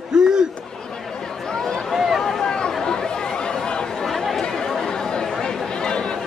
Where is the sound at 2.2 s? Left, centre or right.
Centre.